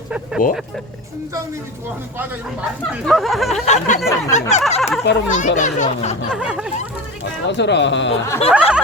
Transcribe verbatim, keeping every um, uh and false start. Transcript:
뭐? 춘장님이 좋아하는 과자 이런 거 많은데. 이빨 없는 사람이잖아. 아, 꺼져라.